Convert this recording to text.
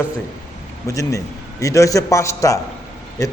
আছে, বুঝলেন? এটা হচ্ছে 5টা।